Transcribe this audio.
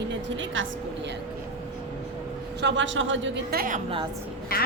মিলে ঝিলে কাজ করি আর কি। সবার সহযোগিতায় আমরা আছি।